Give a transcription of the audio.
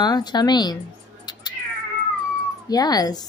Charmaine. Yes.